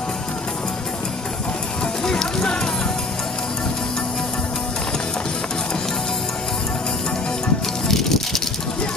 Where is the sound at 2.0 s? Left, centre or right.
Centre.